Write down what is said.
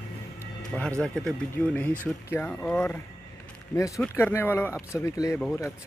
बाहर जाके तो वीडियो नहीं शूट किया और मैं शूट करने वाला हूँ आप सभी के लिए बहुत अच्छा।